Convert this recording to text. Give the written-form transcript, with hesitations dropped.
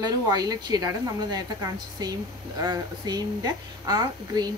നല്ലൊരു വയലറ്റ് ഷെയ്ഡാണ്. നമ്മൾ നേരത്തെ കാണിച്ച സെയിമിന്റെ ആ ഗ്രീൻ.